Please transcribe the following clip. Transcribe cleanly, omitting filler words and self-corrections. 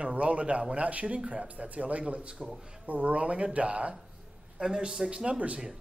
Going to roll a die. We're not shooting craps. That's illegal at school. But we're rolling a die, and there's 6 numbers here.